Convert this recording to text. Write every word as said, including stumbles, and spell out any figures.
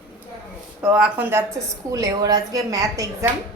তো এখন যাচ্ছে স্কুলে, ওর আজকে ম্যাথ এক্সাম।